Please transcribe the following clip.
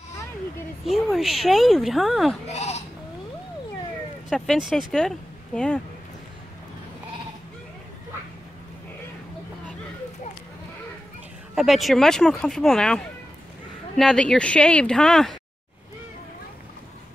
You were shaved, huh? Does that fence taste good? Yeah. I bet you're much more comfortable now. Now that you're shaved, huh?